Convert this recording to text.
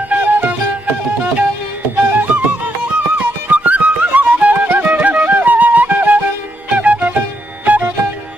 (no speech)